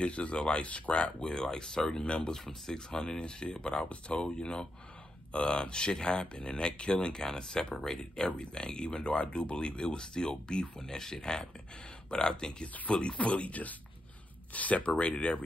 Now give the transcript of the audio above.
Pictures of like scrap with like certain members from 600 and shit, but I was told, you know, shit happened and that killing kind of separated everything, even though I do believe it was still beef when that shit happened. But I think it's fully, fully just separated everything.